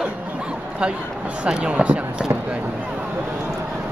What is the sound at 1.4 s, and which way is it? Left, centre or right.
Speech, centre.